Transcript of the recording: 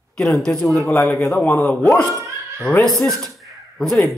किनभने त्यो चाहिँ उनीहरूको लागि के त one of the worst racist हुन्छ नि।